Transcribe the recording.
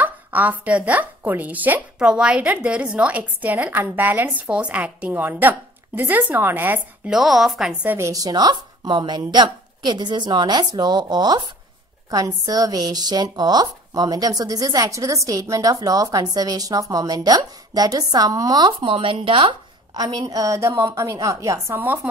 After the collision, provided there is no external unbalanced force acting on them. This is known as law of conservation of momentum. Okay, this is known as law of conservation of momentum. So this is actually the statement of law of conservation of momentum, that is sum of momenta, sum of